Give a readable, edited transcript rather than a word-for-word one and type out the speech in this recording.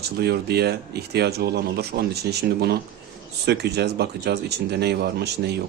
Açılıyor diye ihtiyacı olan olur. Onun için şimdi bunu sökeceğiz, bakacağız içinde ne varmış ne yok.